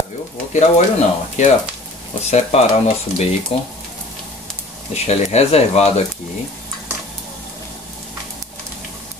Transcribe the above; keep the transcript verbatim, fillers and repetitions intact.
Viu? Vou tirar o óleo não. Aqui, ó, vou separar o nosso bacon. Deixar ele reservado aqui.